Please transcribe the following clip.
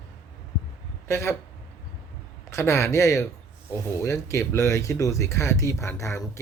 นะครับ ขนาดเนี้ยยังโอ้โหยังเก็บเลยคิดดูสิค่าที่ผ่านทาง